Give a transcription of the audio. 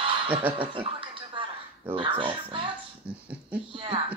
I think we can do better. It looks awesome. Yeah.